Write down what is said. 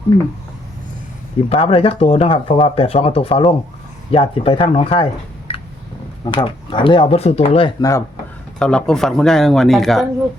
กินปลาไปเลยจักตัวนะครับ เพราะว่า82กับตกฟ้าลงญาติสิไปทางหนองคายนะครับก็เลยเอาเบิดสู่ตัวเลยนะครับสำหรับความฝันคุณยายในวันนี้ก็ เพิ่นอยู่